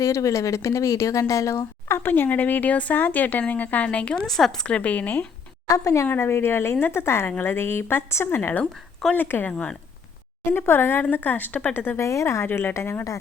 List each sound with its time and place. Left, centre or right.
0.0 s speech: left
2.0 s speech: left
3.9 s speech: left
4.2 s a woman's voice: centre
4.6 s speech: left
5.7 s speech: left
6.1 s speech: left
7.3 s a woman's voice: left
9.5 s speech: left
10.5 s a woman's voice: left
11.9 s a woman's voice: left
12.5 s a woman's voice: left